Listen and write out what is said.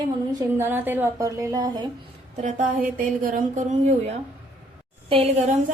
म्हणून शेंगदाणा तेल वापरलेलं आहे. तर आता हे तेल गरम करून घेऊया. तेल गरम.